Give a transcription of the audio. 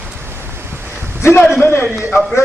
Dzina limeneli.